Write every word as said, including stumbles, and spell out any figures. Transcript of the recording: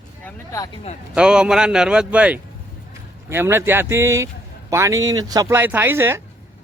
તો અમારા નરવતભાઈ, એમને ત્યાંથી પાણી સપ્લાય થાય છે.